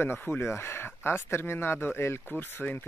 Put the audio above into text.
Bueno, Julio, ¿has terminado el curso?